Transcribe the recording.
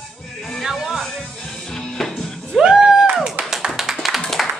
Now walk. Woo!